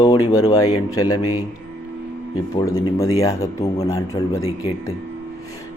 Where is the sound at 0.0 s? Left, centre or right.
Left.